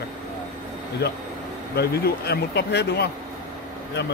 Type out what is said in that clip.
Được chưa? Đây, ví dụ em muốn copy hết đúng không? Em.